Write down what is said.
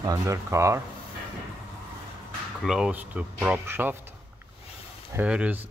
Undercar, close to Propshaft. Here is